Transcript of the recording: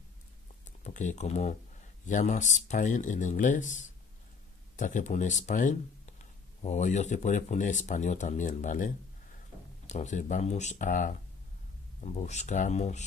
Porque como llama Spain en inglés, está que pone Spain, o ellos te pueden poner español también, ¿vale? Entonces vamos a buscamos.